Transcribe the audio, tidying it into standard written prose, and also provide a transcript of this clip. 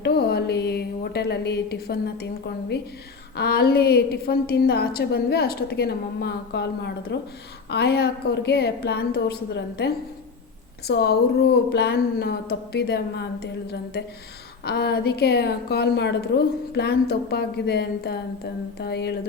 ಅಲ್ಲಿ ಹೋಟೆಲಲ್ಲಿ ಟಿಫನ್ನ ತಿಂದ್ಕೊಂಡ್ವಿ. ಅಲ್ಲಿ ಟಿಫನ್ ತಿಂದು ಆಚೆ ಬಂದ್ವಿ. ಅಷ್ಟೊತ್ತಿಗೆ ನಮ್ಮಮ್ಮ ಕಾಲ್ ಮಾಡಿದ್ರು. ಆಯಾ ಅಕ್ಕವ್ರಿಗೆ ಪ್ಲ್ಯಾನ್ ತೋರಿಸಿದ್ರಂತೆ. ಸೊ ಅವರು ಪ್ಲ್ಯಾನ್ ತಪ್ಪಿದೆ ಅಮ್ಮ ಅಂತ ಹೇಳಿದ್ರಂತೆ. ಅದಕ್ಕೆ ಕಾಲ್ ಮಾಡಿದ್ರು, ಪ್ಲ್ಯಾನ್ ತಪ್ಪಾಗಿದೆ ಅಂತ ಅಂತ ಅಂತ ಹೇಳಿದ್ರು.